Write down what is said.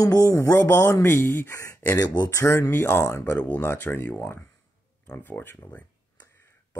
Will rub on me and it will turn me on, but it will not turn you on, unfortunately.